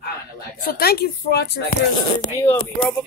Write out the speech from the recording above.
So thank you for watching for this review of Robo.